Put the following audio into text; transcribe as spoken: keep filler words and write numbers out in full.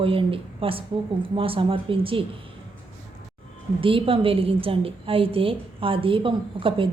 పోయండి. పసుపు కుంకుమ సమర్పించి దీపం వెలిగించండి. అయితే ఆ దీపం ఒక పెద్ద.